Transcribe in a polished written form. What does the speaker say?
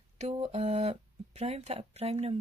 तो प्राइम।